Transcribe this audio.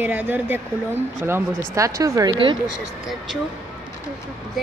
Mirador de Colón. Columbus statue, very good. Columbus statue.